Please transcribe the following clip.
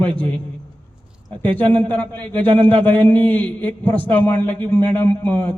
पाहिजे. त्याच्यानंतर आपले गजानन दादा यांनी एक प्रस्ताव मांडला की मॅडम.